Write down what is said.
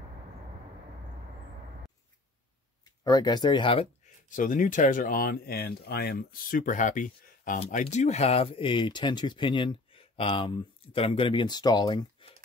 All right, guys, there you have it. So the new tires are on and I am super happy. I do have a 10-tooth pinion that I'm going to be installing.